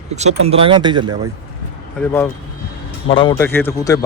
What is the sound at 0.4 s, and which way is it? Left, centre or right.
Speech, centre.